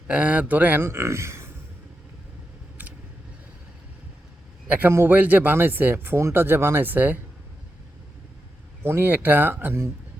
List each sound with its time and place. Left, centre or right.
0.1 s speech: centre
0.9 s speech: right
4.9 s speech: right
8.8 s speech: right